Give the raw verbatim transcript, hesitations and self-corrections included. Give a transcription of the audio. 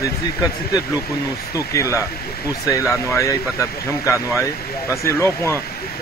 Di kantite dlo pou nou stoke la, pou sèy la nwaye, i pa tap janm ka nwaye, paske lò pran.